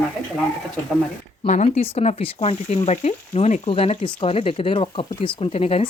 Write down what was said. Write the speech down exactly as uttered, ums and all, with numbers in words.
ఎలా ఉంటుందో చూద్దాం మరి. మనం తీసుకున్న ఫిష్ క్వాంటిటీని బట్టి నూనె ఎక్కువగానే తీసుకోవాలి. దగ్గర దగ్గర ఒక కప్పు తీసుకుంటేనే కానీ.